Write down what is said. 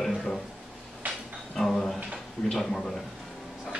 Info. We can talk more about it.